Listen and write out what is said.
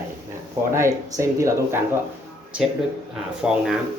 นะพอได้เส้นที่เราต้องการก็เช็ดด้วยฟองน้ำ